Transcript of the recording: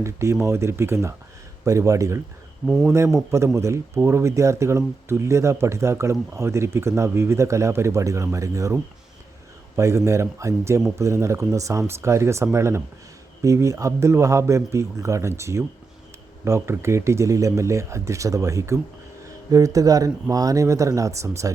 Team അവതരിപ്പിക്കുന്ന പരിപാടികൾ, 3:30 മുതൽ പൂർവ്വ വിദ്യാർത്ഥികളും തുല്യതാ പഠിതാക്കളും അവതരിപ്പിക്കുന്ന വിവിധ കലാപരിപാടികളും അരങ്ങേറും. വൈകുന്നേരം 5:30-ന് നടക്കുന്ന സാംസ്കാരിക സമ്മേളനം PV Abdul Wahab MP ഉദ്ഘാടനം ചെയ്യും. Doctor KT Jaleel MLA അധ്യക്ഷത വഹിക്കും. എഴുത്തുകാരൻ മാനവേന്ദ്രനാഥ് സംസാരിക്കും.